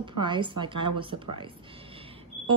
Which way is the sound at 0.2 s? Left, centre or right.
Centre.